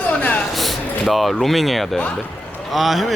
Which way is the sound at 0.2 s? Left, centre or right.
Left.